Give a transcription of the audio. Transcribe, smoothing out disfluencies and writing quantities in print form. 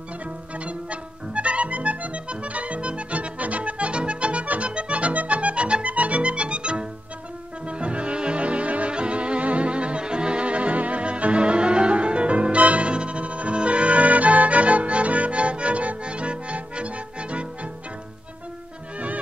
(no speech)